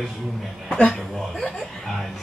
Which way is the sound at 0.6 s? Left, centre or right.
Left.